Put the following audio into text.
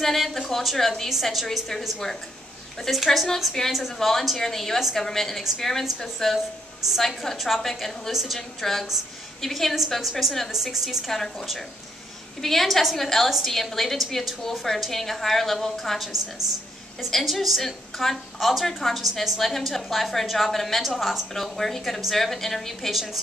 Represented the culture of these centuries through his work. With his personal experience as a volunteer in the U.S. government and experiments with both psychotropic and hallucinogenic drugs, he became the spokesperson of the 60s counterculture. He began testing with LSD and believed it to be a tool for obtaining a higher level of consciousness. His interest in altered consciousness led him to apply for a job at a mental hospital where he could observe and interview patients.